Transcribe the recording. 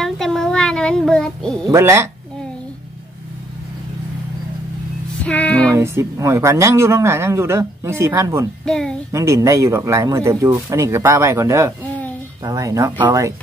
ตั้งแต่เมื่อวานมันเบิดอีก เบิดแล้ว เลย หน่วยสิบหน่วยพันยังอยู่น้องหนายังอยู่เด้อยัง4,000พุ่น เลย ยังดิ่นได้อยู่ดอกหลายมือเติบอยู่อันนี้ก็ป้าไว้ก่อนเด้อ เลย ป้าไว้เนาะป้าไว้